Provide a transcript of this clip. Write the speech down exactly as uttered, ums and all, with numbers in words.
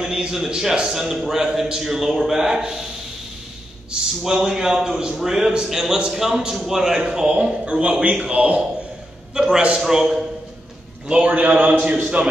The knees and the chest, send the breath into your lower back, swelling out those ribs, and let's come to what I call, or what we call, the breaststroke. Lower down onto your stomach.